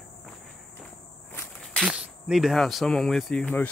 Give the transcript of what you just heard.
Just need to have someone with you most